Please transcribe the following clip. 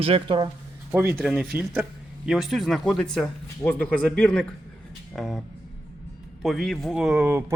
Інжектора, повітряний фільтр. І ось тут знаходиться воздухозабірник.